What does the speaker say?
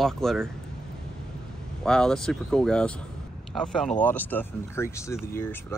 Block letter. Wow, that's super cool, guys. I've found a lot of stuff in the creeks through the years, but